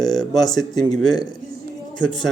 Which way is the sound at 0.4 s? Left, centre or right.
Centre.